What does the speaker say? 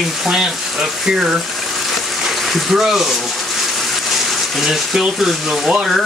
Plants up here to grow. And this filters the water.